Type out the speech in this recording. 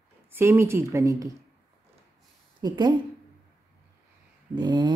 Same ही चीज़ बनेगी, ठीक है।